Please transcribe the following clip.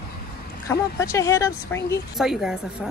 Come on, put your head up, Springy. So you guys, I